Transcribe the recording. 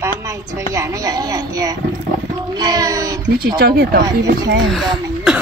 Ba mai chơi giả nó giả giả thì mai. Nó chỉ cho cái tàu đi với xe.